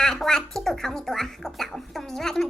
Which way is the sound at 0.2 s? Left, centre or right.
Centre.